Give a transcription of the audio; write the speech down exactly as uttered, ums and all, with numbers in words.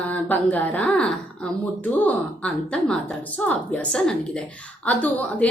ಬಂಗಾರ, ಮುದ್ದು ಅಂತ ಮಾತಾಡಿಸೋ ಅಭ್ಯಾಸ ನನಗಿದೆ. ಅದು ಅದೇ.